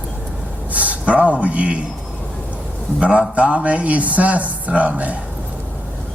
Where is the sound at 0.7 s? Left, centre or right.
Centre.